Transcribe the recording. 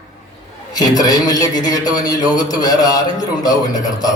ഇത്രയും വലിയ ഗതികെട്ടവൻ ഈ ലോകത്ത് വേറെ ആരെങ്കിലും ഉണ്ടാവും എന്റെ കർത്താവ്.